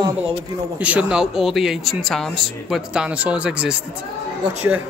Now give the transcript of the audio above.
Down below if you know what You should know all the ancient times where the dinosaurs existed. What's your...